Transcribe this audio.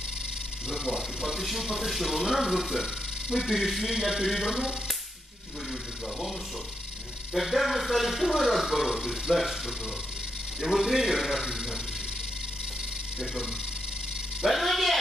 Захват. Потащил, потащил, он раз за центр. Мы перешли, я перевернул, чуть-чуть его не удержал, он ушел. Когда мы стали второй раз бороться, то есть дальше бороться, его тренер Игнатий Игнатьевич, как он, да ну нет!